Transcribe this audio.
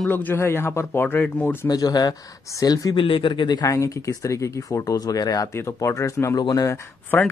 हम लोग जो है यहाँ पर पोर्ट्रेट मोड्स में जो है सेल्फी भी लेकर के दिखाएंगे कि किस तरीके की फोटोज वगैरह आती है। तो पोर्ट्रेट्स में हम लोगों ने फ्रंट